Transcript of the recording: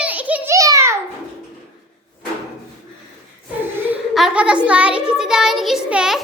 İkinci round. Arkadaşlar, ikisi de aynı güçte.